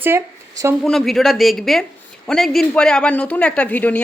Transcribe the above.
সম্পূর্ণ ভিডিওটা দেখবে। অনেক দিন পরে আবার নতুন একটা ভিডিও নিয়ে।